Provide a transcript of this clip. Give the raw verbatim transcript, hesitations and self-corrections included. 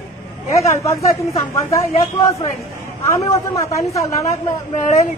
हे घालपाक जाय, तुमी सांगपाक जाय हे क्लोज फ्रेंड. आमी वचून मातानी साल्दाणाक मेळ्ळेली.